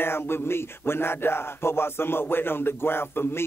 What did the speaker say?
Down with me when I die, pour out some more wet on the ground for me.